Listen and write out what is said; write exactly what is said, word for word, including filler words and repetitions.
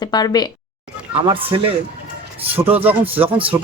পারবে। আমার ছেলে ছোট যখন যখন ছোট।